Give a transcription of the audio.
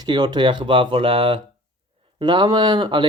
To ja chyba wolę ramen, ale.